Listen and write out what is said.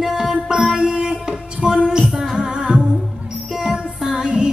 เดินไป ชนสาวแก้มใส